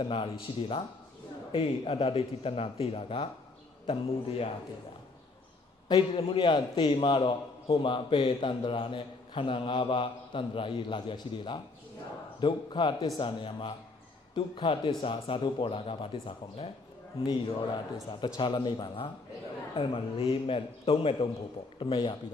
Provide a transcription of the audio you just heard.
ဏှာတွေရှိသေးလား။အေးအတ္တဒိဋ္ဌိတဏှာသိတာကသမုဒယသိတာ။အဲ့သမုဒယသေမှတော့ဟိုမှာအပေတန္တရာနဲ့ခန္ဓာ၅ပါးတန္တရာကြီးလာကြရှိသေးလား။ဒုက္ခသစ္စာနေရာမှာဒုက္ခသစ္စာအစားထိုးပေါ်လာကဘာသစ္စာခေါ်မလဲ။နိရောဓသစ္စာ။တခြားလားနိဗ္ဗာန်လား။အဲ့ဒီမှာ၄မဲ့၃မဲ့၃ဖို့ပေါ့တမဲ့ရပြီး။